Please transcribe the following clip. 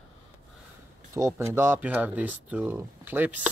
To open it up, you have these two clips.